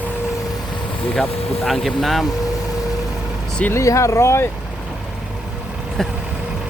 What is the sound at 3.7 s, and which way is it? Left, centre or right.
Speech, left.